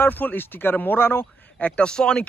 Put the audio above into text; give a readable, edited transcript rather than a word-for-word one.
Colourful স্টিকারে মোড়ানো একটা Sonic.